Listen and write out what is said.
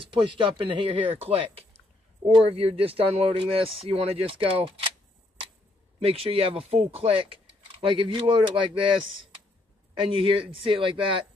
Pushed up and hear a click. Or if you're just unloading this, you want to just go make sure you have a full click. Like if you load it like this and you see it like that,